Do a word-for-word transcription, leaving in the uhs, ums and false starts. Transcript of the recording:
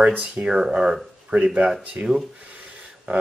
Here are pretty bad too.